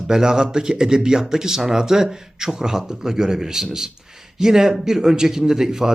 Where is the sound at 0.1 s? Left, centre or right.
Centre.